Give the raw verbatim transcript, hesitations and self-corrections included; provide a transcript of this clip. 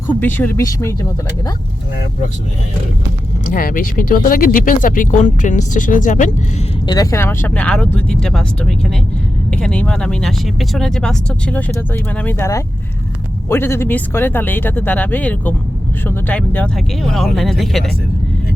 খুব বেশি হলে বিশ মিনিটের মতো লাগে না? অ্যাপ্রক্সিমেটলি, হ্যাঁ, এরকম। হ্যাঁ, বিশ মিনিটের মতো লাগে, ডিপেন্ডস আপনি কোন ট্রেন স্টেশনে যাবেন। এ দেখেন, আমার সামনে আরও দুই তিনটা বাস স্টপ এখানে। এখানে ইমান আমিন আসে। পেছনে যে বাস স্টপ ছিল সেটা তো ইমান আমিন দাঁড়ায়, ওইটা যদি মিস করে তাহলে এটাতে দাঁড়াবে। এরকম সুন্দর টাইম দেওয়া থাকে, ওরা অনলাইনে দেখে নেয়। বাসের।